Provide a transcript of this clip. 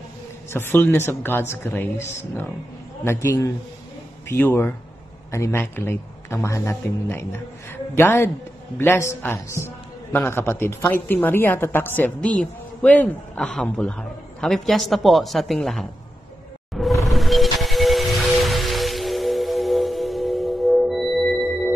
Sa fullness of God's grace, no, naging pure and immaculate ang mahal natin na ina. God bless us, mga kapatid. Fighting Maria, Tatak CFD, with a humble heart. Happy Fiesta po sa ating lahat.